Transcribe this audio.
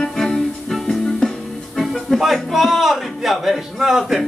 Vai, corre, pia velho, não tem.